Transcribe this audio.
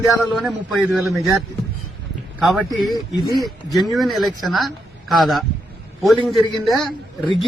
నంద్యాలలోనే 35,000 majority. కాబట్టి ఇది genuine ఎలక్షనా కాదా? పోలింగ్ జరిగిందే? రిగ్గింగ్.